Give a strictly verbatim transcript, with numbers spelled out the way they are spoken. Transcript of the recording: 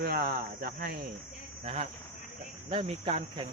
พื่อจะให้นะฮะ ได้มีการแข่ง